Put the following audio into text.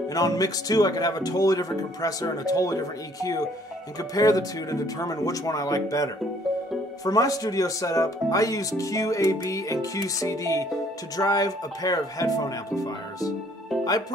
And on mix 2, I could have a totally different compressor and a totally different EQ and compare the two to determine which one I like better. For my studio setup, I use QAB and QCD to drive a pair of headphone amplifiers. I